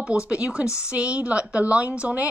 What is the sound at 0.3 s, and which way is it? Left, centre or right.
Speech, right.